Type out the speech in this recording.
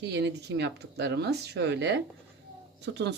Yeni dikim yaptıklarımız şöyle tutun.